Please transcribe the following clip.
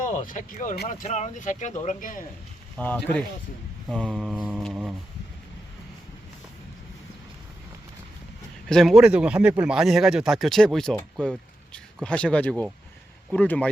새끼가 얼마나 지나는지 새끼가 노란 게. 아, 그래. 회장님 올해도 그 한맥불 많이 해가지고 다 교체해 보이소. 그 하셔가지고 꿀을 좀 많이.